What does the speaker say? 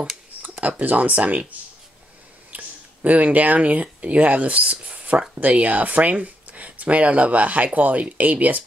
Up is onsemi. Moving down, you have the frame. It's made out of a high quality ABS